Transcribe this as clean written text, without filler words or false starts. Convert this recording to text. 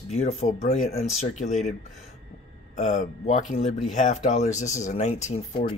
Beautiful, brilliant, uncirculated Walking Liberty half dollars. This is a 1940.